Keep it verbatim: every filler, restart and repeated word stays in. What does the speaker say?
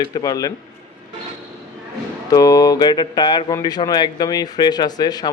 দেখতে পারলেন। তো গাড়িটার টায়ার কন্ডিশনও একদমই ফ্রেশ আছে।